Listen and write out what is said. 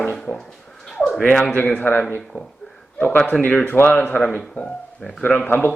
있고 외향적인 사람이 있고 똑같은 일을 좋아하는 사람이 있고, 네, 그런 반복.